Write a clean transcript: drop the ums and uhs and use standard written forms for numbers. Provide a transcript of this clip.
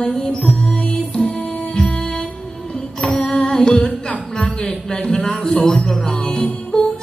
ไปแสนไกล เหมือนกับนางเอกในคณะสอนราม กลิ่นบุ